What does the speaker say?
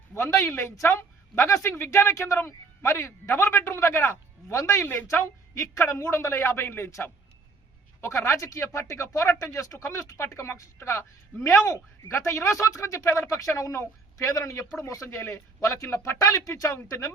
100 ఇళ్ళు వేయించాం. భగత్ సింగ్ విజ్ఞాన కేంద్రం మరి డబుల్ బెడ్రూమ్ దగ్గర 100 ఇళ్ళు వేయించాం. ఇక్కడ 350 ఇళ్ళు వేయించాం. ఒక రాజకీయ పార్టీగా పోరాటం చేస్తూ కమ్యూనిస్ట్ పార్టీగా మార్క్సిస్టుగా మేము గత 20 సంవత్సరాల నుంచి పేదల పక్షాన ఉన్నాం. పేదలను ఎప్పుడు మోసం చేయలే, వాళ్ళ కింద పట్టాలు ఇప్పించాం. ఇంత.